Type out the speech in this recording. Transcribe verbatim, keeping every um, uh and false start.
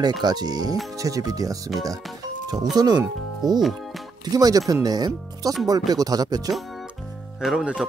벌레까지 채집이 되었습니다. 자, 우선은 오, 되게 많이 잡혔네. 톱사슴벌레 빼고 다 잡혔죠? 자, 여러분들 저